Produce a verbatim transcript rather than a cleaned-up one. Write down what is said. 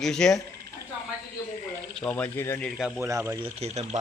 ગયું છે. ચોમાસી દેડકા બોલ. આ બાજુ તો ખેતર.